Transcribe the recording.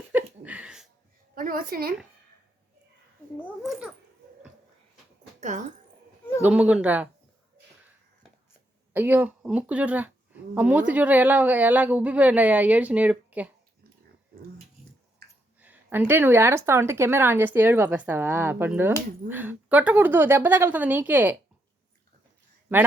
What's your name? కుక్క. గమ్ముగుండ్రా. అయ్యో, ముక్కు చూడరా, ఆ మూతి చూడరా, ఎలాగ ఉబ్బిపోయిండయ్యా ఏడిచిన ఏడుపుకే. అంటే నువ్వు ఏడుస్తావు అంటే కెమెరా ఆన్ చేస్తే ఏడు పాపేస్తావా పండు? కొట్టకూడదు, దెబ్బ తగులుతుంది నీకే.